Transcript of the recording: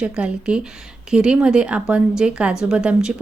शकाल की खिरीमध्ये आपण जे काजू बदामची.